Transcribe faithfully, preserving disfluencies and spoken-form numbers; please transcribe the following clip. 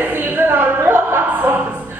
Season on Real Housewives.